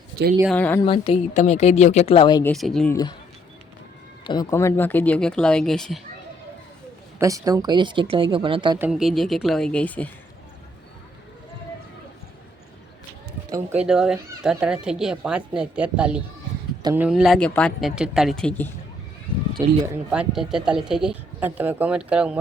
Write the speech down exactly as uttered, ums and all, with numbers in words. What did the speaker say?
જોઈ લ્યો, હનુમાન તો તમે કહી દો કેટલા વાગી છે. જોઈ લ્યો, તમે કોમેન્ટમાં કહી દો કેટલા વાગી છે. પછી તો હું કહી દઈશ કેટલા વાગ્યા, પણ અત્યારે તમે કહી દો કેટલા વાગી છે. તો હું કહી દઉં હવે. તો અત્યારે થઈ ગઈ પાંચ ને તેતાલીસ. તમને એવું લાગે પાંચ ને તેતાલીસ થઈ ગઈ. જોઈ લ્યો, અને પાંચ ને તેતાલીસ થઈ ગઈ. અને તમે કોમેન્ટ કરો.